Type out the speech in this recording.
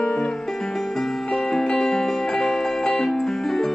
(no speech)